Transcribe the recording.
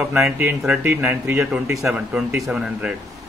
Of 90 and 30, 9 3 27, 2700.